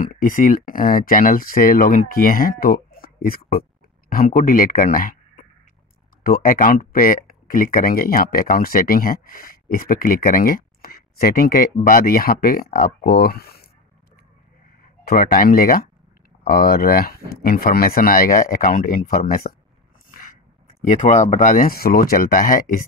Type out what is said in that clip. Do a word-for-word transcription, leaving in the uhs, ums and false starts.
इसी चैनल से लॉगिन किए हैं तो इसको हमको डिलीट करना है। तो अकाउंट पे क्लिक करेंगे, यहाँ पे अकाउंट सेटिंग है, इस पे क्लिक करेंगे। सेटिंग के बाद यहाँ पे आपको थोड़ा टाइम लेगा और इंफॉर्मेशन आएगा, अकाउंट इंफॉर्मेशन। ये थोड़ा बता दें स्लो चलता है इस।